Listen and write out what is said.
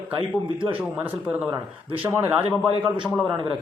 കയ്പും വിദ്വേഷവും മനസ്സിൽ പേറുന്നവരാണ്. വിഷമാണ്, രാജവെമ്പാലേക്കാൾ വിഷമുള്ളവരാണ് ഇവരൊക്കെ.